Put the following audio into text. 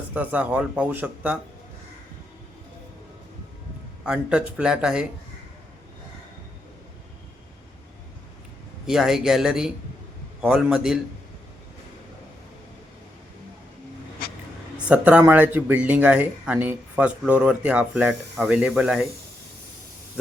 असा हॉल पाहू शकता. अनटच फ्लॅट आहे. ही आहे गॅलरी हॉलमधील. 17 माळ्याची बिल्डिंग आहे आणि फर्स्ट फ्लोअरवरती हा फ्लॅट अवेलेबल आहे.